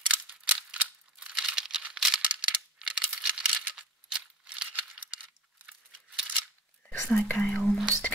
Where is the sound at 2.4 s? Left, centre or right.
Centre.